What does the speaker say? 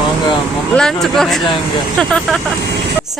Lunch box. जाएंगे।